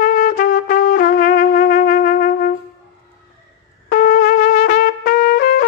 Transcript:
(no speech)